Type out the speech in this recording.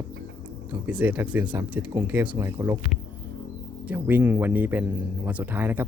ตัวพิเศษทักษิณ37 กรุงเทพสุไหงโกลก จะวิ่งวันนี้เป็นวันสุดท้ายนะครับ